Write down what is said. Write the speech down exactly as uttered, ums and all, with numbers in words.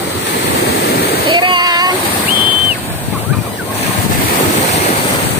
Ira.